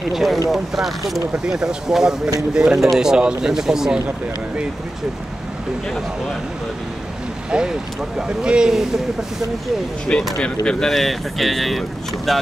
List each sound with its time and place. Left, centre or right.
0.1 s speech: centre
1.3 s speech: centre
7.5 s speech: centre
10.1 s speech: centre
10.9 s speech: centre